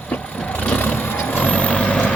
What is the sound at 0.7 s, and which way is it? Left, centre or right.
Vehicle, left.